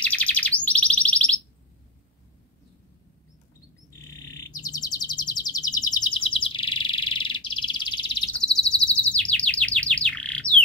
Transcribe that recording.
(no speech)